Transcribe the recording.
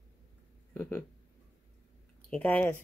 He kind of